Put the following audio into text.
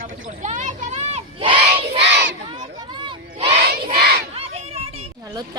Jhalod.